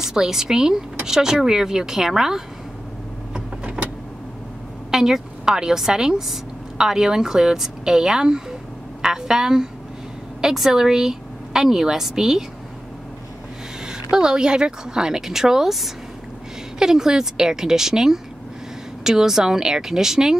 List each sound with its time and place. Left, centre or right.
0.0 s a woman's voice: centre
3.8 s vehicle: right
4.9 s a woman's voice: centre
13.8 s a woman's voice: centre